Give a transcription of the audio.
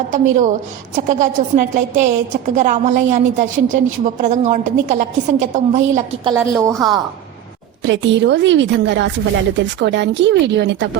మీరు చక్కగా చూసినట్లయితే చక్కగా రామాలయాన్ని దర్శించండి, శుభప్రదంగా ఉంటుంది. ఇక లక్కీ సంఖ్య 90, లక్కీ కలర్ లోహ. ప్రతిరోజు ఈ విధంగా రాశి ఫలాలు తెలుసుకోవడానికి వీడియోని తప్ప.